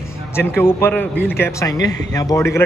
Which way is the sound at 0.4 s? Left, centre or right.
Centre.